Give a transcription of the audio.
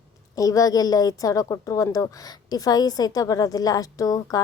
ಇವಾಗೆಲ್ಲ 5,000 ಕೊಟ್ಟರು ಒಂದು ಟಿಫಾಯಿ ಸಹಿತ ಬರೋದಿಲ್ಲ ಅಷ್ಟು.